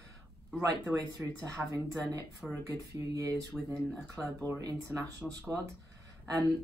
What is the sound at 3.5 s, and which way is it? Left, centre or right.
Speech, centre.